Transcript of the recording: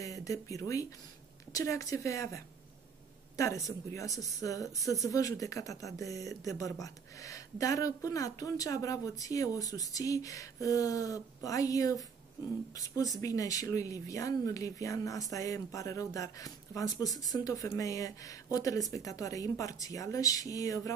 De pirui, ce reacție vei avea? Tare sunt curioasă să-ți văd judecata ta de bărbat. Dar până atunci, bravo ție, o susții, ai spus bine și lui Livian. Livian, asta e, îmi pare rău, dar v-am spus, sunt o femeie, o telespectatoare imparțială și vreau